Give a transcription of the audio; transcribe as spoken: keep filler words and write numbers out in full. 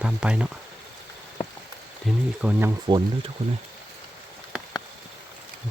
ตามไปเนาะ ทีนี้ก็ยังฝนด้วยทุกคนเลย